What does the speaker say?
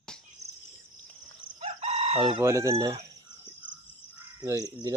അതുപോലെ തന്നെ ഇതിന്.